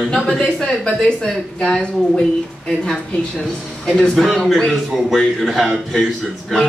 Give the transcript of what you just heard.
No, but they said guys will wait and have patience and just them niggas will wait and have patience. Guys.